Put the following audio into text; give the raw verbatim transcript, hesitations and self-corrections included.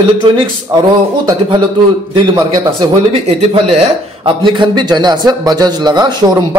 Electronics আৰু ও তাতে ফালেতো ডেইলি মাৰ্কেট আছে, হ'লে বি এটি ফালে আপুনি খান বি জানা আছে বাজাজ লগা শ্ব'ৰুম।